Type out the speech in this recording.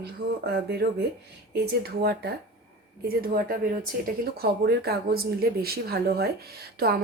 বেরোবে, এই যে ধোঁয়াটা বেরোচ্ছে, এটা কিন্তু খবরের কাগজ নিলে বেশি ভালো হয়। তো।